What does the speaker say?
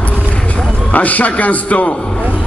À chaque instant.